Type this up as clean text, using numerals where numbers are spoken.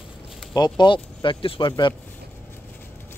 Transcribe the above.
Bolt, Bolt, back this way, Beb.